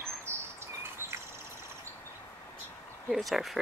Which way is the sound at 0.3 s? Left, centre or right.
Right.